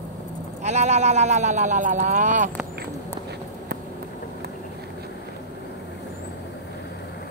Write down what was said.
Alah, alah, alah.